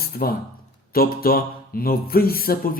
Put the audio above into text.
Тобто новий заповіт.